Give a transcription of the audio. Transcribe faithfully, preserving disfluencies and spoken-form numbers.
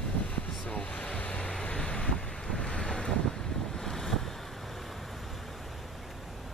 So.